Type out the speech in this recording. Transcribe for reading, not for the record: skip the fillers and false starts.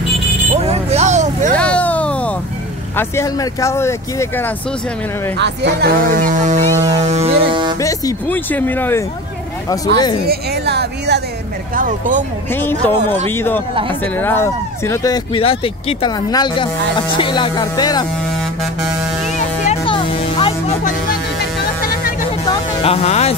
Oh, cuidado, cuidado. Cuidado. Así es el mercado de aquí de Cara Sucia, miren, ve. Así es la vida. Miren, ve si punche, mira, ve. Azules. Así es la vida del mercado, todo movido. Sí, todo movido, acelerado. Si no te descuidaste, quitan las nalgas, así la cartera. Sí, es cierto. Ay, cuando uno entra al mercado hasta las nalgas le tocan. Ajá, es